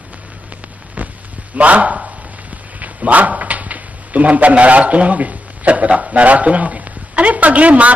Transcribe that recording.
माँ, माँ, तुम हम पर नाराज तो ना होगे? सच बताओ, नाराज तो ना होगे? अरे पगले, माँ।